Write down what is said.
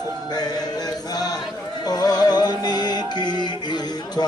Mbele zako nikiitwa.